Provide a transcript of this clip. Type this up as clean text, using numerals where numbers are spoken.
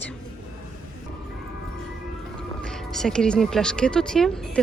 Всякі різні пляшки тут є.